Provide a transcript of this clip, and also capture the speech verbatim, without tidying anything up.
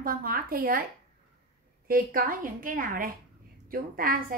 Văn hóa thế giới. Thì có những cái nào đây? Chúng ta sẽ.